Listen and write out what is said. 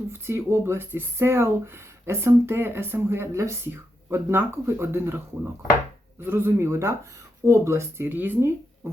В цій області, сел, СМТ, СМГ, для всіх однаковий один рахунок. Зрозуміло, да? Області різні.